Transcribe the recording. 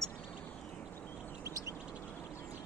(no speech)